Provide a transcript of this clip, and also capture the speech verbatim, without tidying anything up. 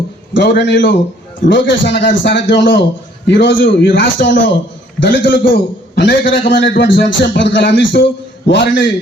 గౌరవనీయులు లోకేష్ అన్న గారి సారథ్యంలో ఈరోజు ఈ రాష్ట్రంలో దళితులకు అనేక రకమైనటువంటి సంక్షేమ పథకాలు అందిస్తూ వారిని.